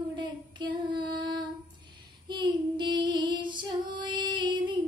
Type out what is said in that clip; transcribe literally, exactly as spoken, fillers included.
തുടയ്ക്കാം. എന്റെ ഈശോയെ.